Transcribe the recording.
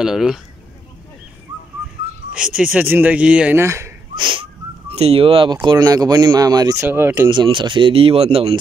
यस्तै छ जिन्दगी हैन। त्यही हो, अब कोरोनाको पनि महामारी छ, टेन्सन छ, फेरि बन्द हुन्छ।